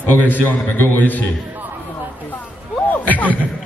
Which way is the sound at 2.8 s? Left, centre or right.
Left.